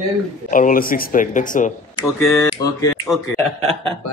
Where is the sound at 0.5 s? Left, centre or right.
Left.